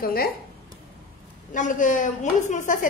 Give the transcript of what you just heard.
நம்மளுக்கு முழுசு முழுசாக.